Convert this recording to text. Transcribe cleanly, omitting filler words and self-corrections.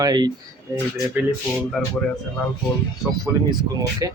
এই যে বেলি ফুল, তারপরে আছে লাল ফুল, সব ফুলই মিক্স করবো। ওকে।